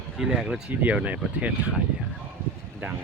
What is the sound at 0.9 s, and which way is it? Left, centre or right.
Speech, centre.